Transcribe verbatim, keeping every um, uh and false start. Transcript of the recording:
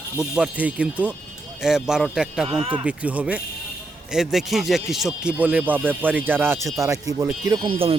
বুধবার থেকে কিন্তু বারোটা একটা পর্যন্ত বিক্রি হবে। এ দেখি যে কৃষক কি বলে বা ব্যাপারী যারা আছে তারা কি বলে, কীরকম দামে।